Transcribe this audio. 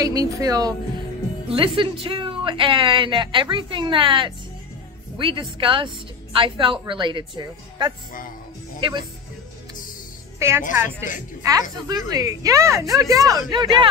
Make me feel listened to, and everything that we discussed, I felt related to. Wow. It was fantastic. Awesome. Absolutely. Yeah, no doubt, no doubt.